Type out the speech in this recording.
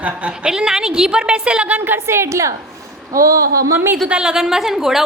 એટલે નાની ઘી પર બેસે લગન કરશે એટલે. ઓહો મમ્મી, તું તાર લગનમાં છે ને ઘોડા.